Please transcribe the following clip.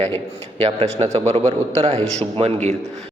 आहे? या प्रश्नाचं बरोबर उत्तर आहे शुभमन गिल.